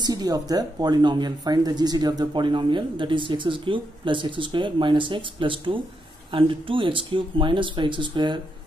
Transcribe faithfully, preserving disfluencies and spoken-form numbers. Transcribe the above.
G C D of the polynomial. Find the G C D of the polynomial, that is x cube plus x square minus x plus two and two x cube minus five x square.